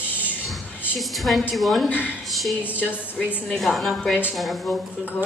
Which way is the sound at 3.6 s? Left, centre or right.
Centre.